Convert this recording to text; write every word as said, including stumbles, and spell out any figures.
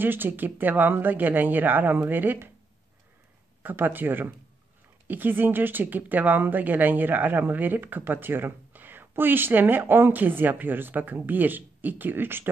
Zincir çekip devamında gelen yere aramı verip kapatıyorum. iki zincir çekip devamında gelen yere aramı verip kapatıyorum. Bu işlemi on kez yapıyoruz. Bakın bir, iki, üç,